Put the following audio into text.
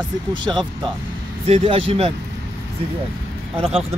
كلشي غا في الدار. زيدي اجي مان، زيدي اجي، أنا غنخدم.